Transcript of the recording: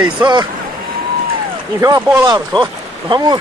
Só em ver uma boa lá, só. Vamos.